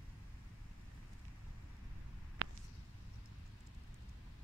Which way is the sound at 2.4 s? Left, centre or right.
Right.